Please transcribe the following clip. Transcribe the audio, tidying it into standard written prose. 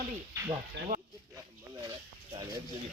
മതി.